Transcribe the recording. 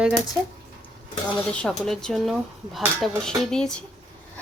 হয়ে গেছে, আমাদের সকলের জন্য ভাতটা বসিয়ে দিয়েছি।